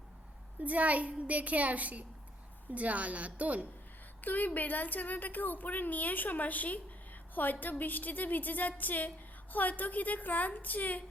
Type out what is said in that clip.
যাই দেখে আসি। জ্বালাতন। তুমি বেড়াল ছানাটাকে উপরে নিয়ে এসো মাসি, হয়তো বৃষ্টিতে ভিজে যাচ্ছে, হয়তো খিদে কাঁদছে।